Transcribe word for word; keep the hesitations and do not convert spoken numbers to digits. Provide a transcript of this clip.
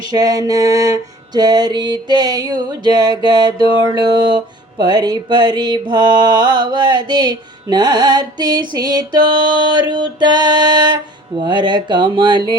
ಚರಿತೆಯು ಜಗದೊಳು ಪರಿಪರಿ ಭಾವದಿ ನರ್ತಿಸಿ ತೋರುತ ವರಕಮಲೇ.